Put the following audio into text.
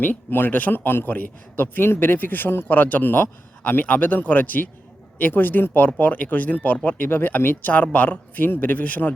আমি monetization on করি। তো পিন ভেরিফিকেশন করার জন্য আমি আবেদন করেছি 21 দিন পর পর, 21 দিন পর পর, এভাবে আমি চারবার পিন ভেরিফিকেশনের।